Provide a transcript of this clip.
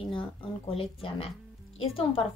În colecția mea. Este un parfum.